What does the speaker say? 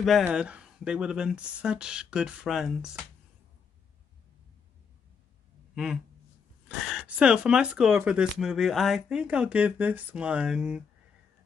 Bad. They would have been such good friends. So for my score for this movie, I think I'll give this one